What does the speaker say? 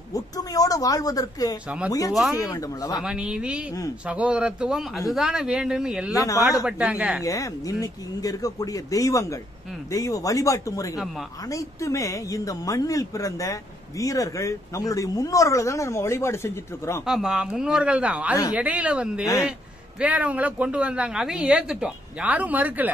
ஒற்றுமையோடு வாழ்வதற்கு முயற்சி செய்ய வேண்டும் அல்லவா? சமநீதி, சகோதரத்துவம் அதுதானே வேண்டும்னு எல்லாம் பாடுபட்டாங்க. இன்னைக்கு இங்க இருக்கக்கூடிய தெய்வங்கள், தெய்வ வழிபாட்டு முறைகள் அனைத்துமே இந்த மண்ணில் பிறந்த வீரர்கள், நம்மளுடைய முன்னோர்களை தானே நம்ம வழிபாடு செஞ்சுட்டு இருக்கிறோம். ஆமா, முன்னோர்கள் தான். அது இடையில வந்து வேறவங்களை கொண்டு வந்தாங்க, அதையும் ஏத்துட்டோம், யாரும் மறுக்கல.